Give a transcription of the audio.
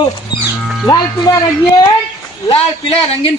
લાલ પીળા રંગીન, લાલ પીળા રંગીન.